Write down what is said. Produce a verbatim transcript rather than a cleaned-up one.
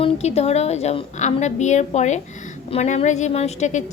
এমনকি ধরো যেমন আমরা বিয়ের পরে মানে আমরা যে মানুষটাকে।